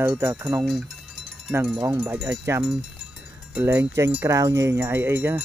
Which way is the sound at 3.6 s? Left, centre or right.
Right.